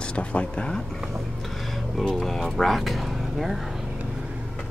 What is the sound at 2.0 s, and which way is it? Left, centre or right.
Speech, centre.